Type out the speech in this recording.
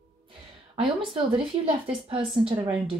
I almost feel that if you left this person to their own